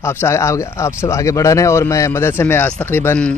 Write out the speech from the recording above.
आप सब आगे बढ़ रहे हैं। और मैं मदरसे में आज तकरीबन।